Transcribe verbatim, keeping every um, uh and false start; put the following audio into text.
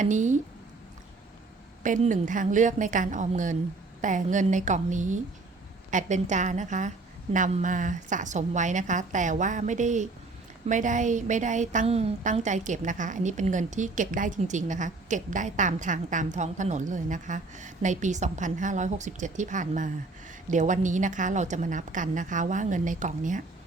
อันนี้ เป็นหนึ่งทางเลือกในการออมเงิน แต่เงินในกล่องนี้ แอดเบนจานะคะนำมาสะสมไว้นะคะ แต่ว่าไม่ได้ ไม่ได้ไม่ได้ตั้งตั้งใจเก็บนะคะ อันนี้เป็นเงินที่เก็บได้จริง ๆนะคะ เก็บได้ตามทางตามท้องถนนเลยนะคะ ในปี สองพันห้าร้อยหกสิบเจ็ด ที่ผ่านมา เดี๋ยววันนี้นะคะเราจะมานับกันนะคะว่าเงินในกล่องนี้